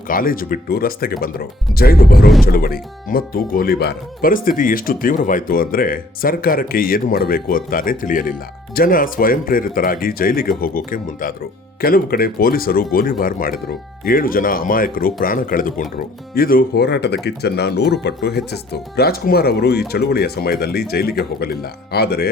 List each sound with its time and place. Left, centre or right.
0.1 s speech: left